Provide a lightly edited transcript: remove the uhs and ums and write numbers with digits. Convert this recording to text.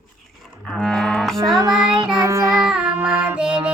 আমরা সবাই রাজা আমাদের।